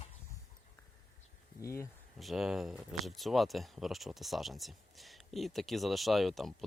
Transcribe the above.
І вже живцювати, вирощувати саджанці. І такі залишаю там по